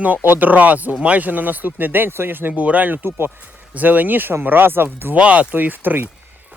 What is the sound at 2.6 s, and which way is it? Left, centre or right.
Speech, right.